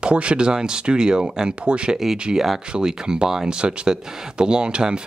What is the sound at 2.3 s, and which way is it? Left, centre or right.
Speech, centre.